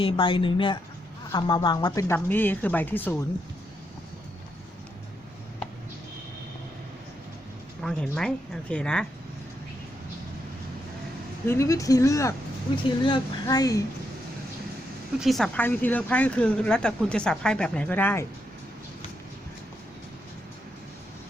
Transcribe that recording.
ใบหนึ่งเนี่ยเอามาวางไว้เป็นดัมมี่คือใบที่0มองเห็นไหมโอเคนะ ทีนี้วิธีเลือกไพ่ วิธีสับไพ่วิธีเลือกไพ่ก็คือ แล้วแต่คุณจะสับไพ่แบบไหนก็ได้